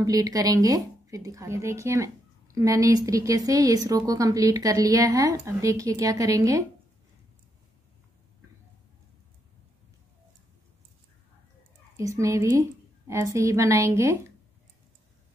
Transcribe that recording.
Complete करेंगे, फिर दिखा। ये देखिए मैंने इस तरीके से इस रो को कंप्लीट कर लिया है। अब देखिए क्या करेंगे, इसमें भी ऐसे ही बनाएंगे।